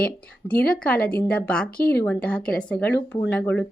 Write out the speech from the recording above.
ದೀರ್ಘಕಾಲದಿಂದ ಬಾಕಿ ಇರುವಂತಹ ಕೆಲಸಗಳು ಪೂರ್ಣಗೊಳ್ಳುತ್ತವೆ.